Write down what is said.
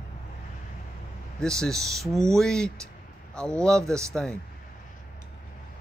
This is sweet. I love this thing.